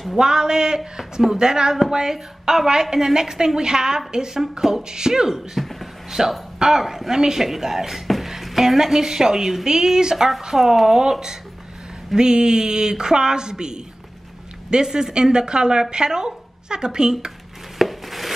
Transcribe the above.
Wallet. Let's move that out of the way. All right, and the next thing we have is some Coach shoes. So, all right, let me show you guys. And let me show you. These are called the Crosby. This is in the color Petal. It's like a pink.